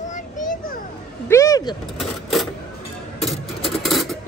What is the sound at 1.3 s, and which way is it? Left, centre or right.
Vehicle, centre.